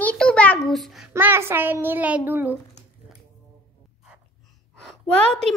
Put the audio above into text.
Itu bagus. Mana saya nilai dulu. Wow, terima.